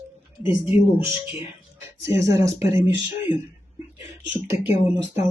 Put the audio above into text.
Десь 2 ложки. Це я зараз перемішаю, щоб таке воно стало.